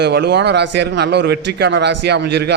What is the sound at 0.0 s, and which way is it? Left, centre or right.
A man's voice, right.